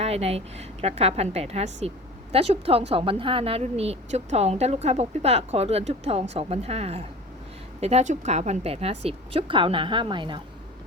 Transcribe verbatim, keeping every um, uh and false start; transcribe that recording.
ได้ในราคาพันแปดห้าสิบถ้าชุบทองสองพันห้านะรุ่นนี้ชุบทอง ถ้าลูกค้าบอกพี่ปะขอเรือนชุบทองสองพันห้า แต่ถ้าชุบขาวพันแปดห้าสิบชุบขาวหนาห้าไมล์นะ